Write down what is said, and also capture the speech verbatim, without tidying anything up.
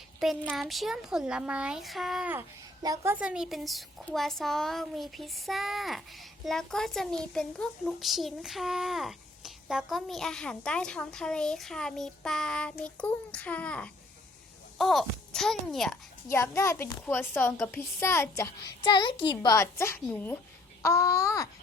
เป็นน้ำเชื่อมผลไม้ค่ะ แล้วก็จะมีเป็นครัวซอง มีพิซซ่า แล้วก็จะมีเป็นพวกลูกชิ้นค่ะ แล้วก็มีอาหารใต้ท้องทะเลค่ะ มีปลา มีกุ้งค่ะ โอ้ฉันเนี่ยอยากได้เป็นครัวซองกับพิซซ่าจ้ะจานละกี่บาทจ้ะหนู อ๋อ